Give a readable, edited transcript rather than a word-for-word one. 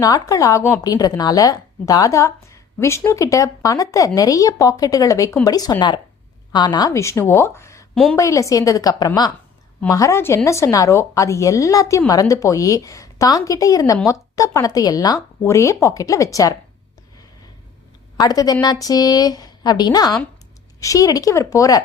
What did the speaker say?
நாட்கள் ஆகும் அப்படின்றதுனால தாதா விஷ்ணு கிட்ட பணத்தை நிறைய பாக்கெட்டுகளை வைக்கும்படி சொன்னார். ஆனா விஷ்ணுவோ மும்பையில சேர்ந்ததுக்கு அப்புறமா மகாராஜ் என்ன சொன்னாரோ அது எல்லாத்தையும் மறந்து போய் தாங்கிட்ட இருந்த மொத்த பணத்தை எல்லாம் ஒரே பாக்கெட்ல வச்சார். அடுத்தது என்னாச்சு அப்படின்னா, ஷீரடிக்கு இவர் போறார்.